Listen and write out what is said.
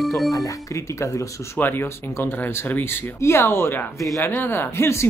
A las críticas de los usuarios en contra del servicio. Y ahora, de la nada, él se